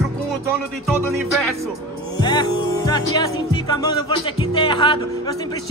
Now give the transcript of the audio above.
Com o dono de todo o universo. É, só que assim fica, mano, você que tá errado. Eu sempre